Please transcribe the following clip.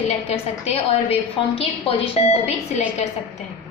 Select कर सकते हैं और वेवफॉर्म की पोजीशन को भी सिलेक्ट कर सकते हैं।